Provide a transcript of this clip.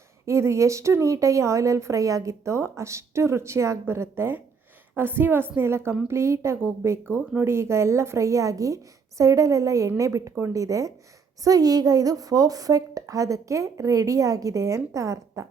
ಇದು ಎಷ್ಟು ನೀಟಾಗಿ ಆಯಿಲಲ್ಲಿ ಫ್ರೈ ಆಗಿತ್ತೋ ಅಷ್ಟು ರುಚಿಯಾಗಿ ಬರುತ್ತೆ. ಹಸಿ ವಾಸನೆ ಎಲ್ಲ ಕಂಪ್ಲೀಟಾಗಿ ಹೋಗಬೇಕು. ನೋಡಿ, ಈಗ ಎಲ್ಲ ಫ್ರೈ ಆಗಿ ಸೈಡಲ್ಲೆಲ್ಲ ಎಣ್ಣೆ ಬಿಟ್ಕೊಂಡಿದೆ. ಸೊ ಈಗ ಇದು ಪರ್ಫೆಕ್ಟ್ ಅದಕ್ಕೆ ರೆಡಿ ಆಗಿದೆ ಅಂತ ಅರ್ಥ.